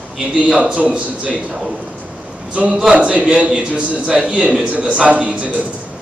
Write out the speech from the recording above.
一定要重视这一条路。中段这边，也就是在叶美这个山顶这个。